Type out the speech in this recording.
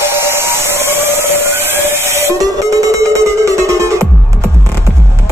(no speech)